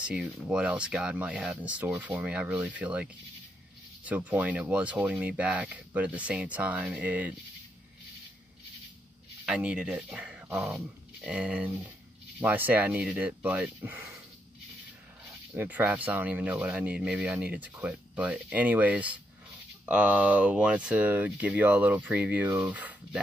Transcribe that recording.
See what else God might have in store for me. I really feel like to a point it was holding me back, but at the same time, I needed it. And well, I say I needed it, but perhaps I don't even know what I need. Maybe I needed to quit. But anyways, wanted to give you all a little preview of the